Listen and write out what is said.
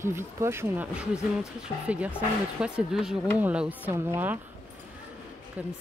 Les vide-poche, je vous les ai montrés sur Fegersheim l'autre fois, c'est 2 euros, on l'a aussi en noir. Comme